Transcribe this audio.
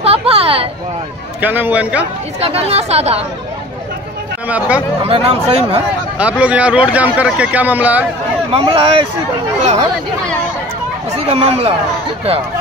पापा है। क्या नाम हुआ इनका? इसका गंगा सादा। नाम है आपका? हमारा नाम सहीम है। आप लोग यहाँ रोड जाम कर रखे, क्या मामला है? मामला है इसी का मामला है, इसी का मामला है, ठीक है।